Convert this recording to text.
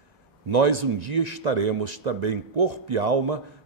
Nós um dia estaremos também corpo e alma.